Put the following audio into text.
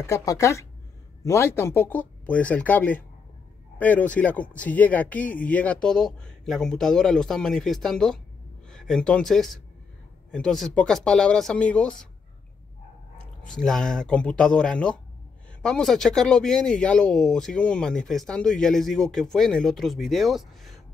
Acá para acá no hay tampoco, pues el cable. Pero si llega aquí y llega todo, la computadora lo está manifestando. Entonces, pocas palabras, amigos, la computadora no. Vamos a checarlo bien y ya lo seguimos manifestando y ya les digo que fue en el otros videos.